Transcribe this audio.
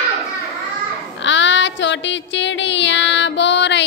आ छोटी चिड़िया बोरई।